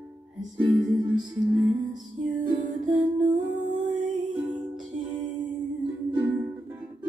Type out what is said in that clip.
Às vezes no silêncio da noite.